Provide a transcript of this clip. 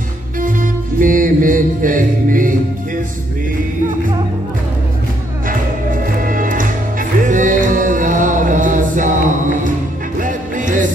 Me, kiss me. Kiss me. Fill the song. Let me.